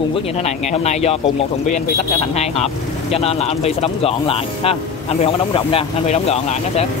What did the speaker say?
Vuông vức như thế này. Ngày hôm nay do cùng một thùng bia anh Phi tách ra thành hai hộp, cho nên là anh Phi sẽ đóng gọn lại ha. Anh Phi không có đóng rộng ra, anh Phi đóng gọn lại nó sẽ.